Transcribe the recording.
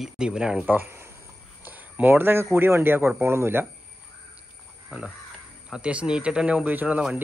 ഇത് ഇവനാണ് കേട്ടോ. മോഡലൊക്കെ കൂടിയ വണ്ടിയാണ്, കുഴപ്പങ്ങളൊന്നുമില്ല. കണ്ടോ, അത്യാവശ്യം നീറ്റായിട്ട് തന്നെ ഉപയോഗിച്ചുകൊണ്ടിരുന്ന വണ്ടി.